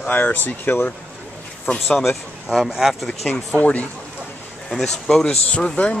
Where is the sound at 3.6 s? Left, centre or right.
Left.